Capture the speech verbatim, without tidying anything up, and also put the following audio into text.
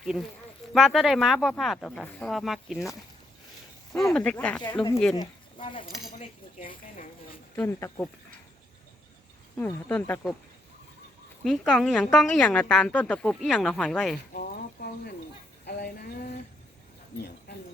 กิน ว่าจะได้มาบ่พลาดหรอกค่ะ เพราะว่ามากินเนาะอื้อบรรยากาศลมเย็น ว่าอะไรก็เขาไม่ได้กินแกงใส่หนัง ต้นตะกบอือต้นตะกบ มีกองอหย่างกองอหย่างละตาลต้นตะกบอหย่างละหอยไว้ อ๋อกองหันอะไรนะ เนี่ย อัน